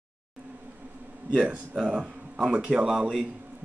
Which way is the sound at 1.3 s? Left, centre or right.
Centre.